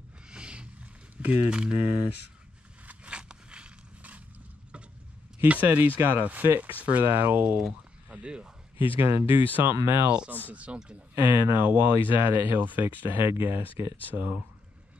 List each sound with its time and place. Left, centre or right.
0.3 s roaring cats: right
1.1 s a sound: right
1.5 s speech: right
2.9 s a sound: right
5.5 s speech: right
7.1 s speech: right
8.1 s speech: right
8.7 s speech: right
10.5 s speech: right
11.1 s speech: right
13.2 s speech: right